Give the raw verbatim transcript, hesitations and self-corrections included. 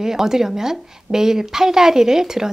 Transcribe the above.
얻으려면 매일 팔다리를 들어.